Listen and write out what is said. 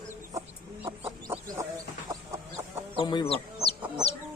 Pamui bo.